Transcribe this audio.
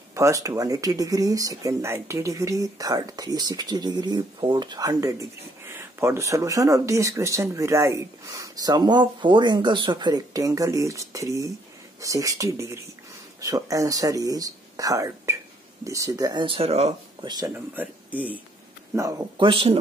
First 180 degree, second 90 degree, third 360 degree, fourth 100 degree. For the solution of this question we write sum of four angles of a rectangle is 360 degree. So answer is third. This is the answer of question number E. Now question